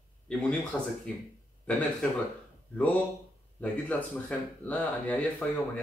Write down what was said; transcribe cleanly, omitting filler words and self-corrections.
אימונים חזקים. באמת חבר'ה, לא להגיד לעצמכם, לא, אני עייף היום, אני